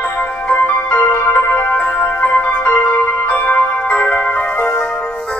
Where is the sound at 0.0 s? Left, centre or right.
Left.